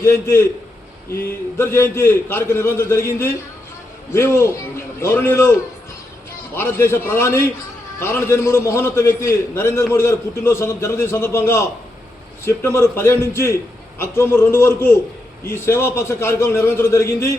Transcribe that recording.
జయంతి, ఈ ఇద్దరు జయంతి కార్యక్రమం నిర్వహించడం జరిగింది. మేము గౌరవనీయులు భారతదేశ ప్రధాని, కారణ జన్ముడు, మహోన్నత వ్యక్తి నరేంద్ర మోడీ గారి పుట్టినరోజు జన్మదిన సందర్భంగా సెప్టెంబర్ 17 నుంచి అక్టోబర్ 2 వరకు ఈ సేవాపక్ష కార్యక్రమం నిర్వహించడం జరిగింది.